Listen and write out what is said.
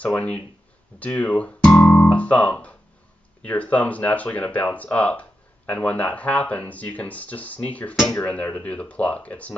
So when you do a thump, your thumb's naturally going to bounce up, and when that happens, you can just sneak your finger in there to do the pluck. It's